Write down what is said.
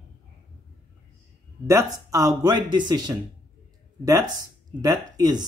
That's a great decision. That's, that is.